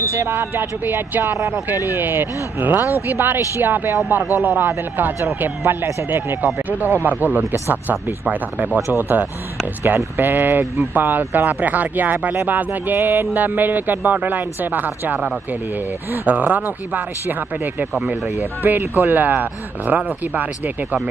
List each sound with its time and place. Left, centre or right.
0.3 s speech: right